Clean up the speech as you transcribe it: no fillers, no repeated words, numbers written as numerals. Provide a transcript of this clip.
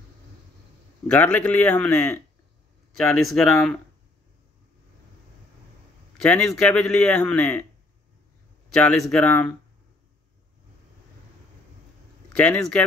Garlic लिए हमने 40 ग्राम। Chinese cabbage लिए हमने 40 ग्राम। चाइनीज़।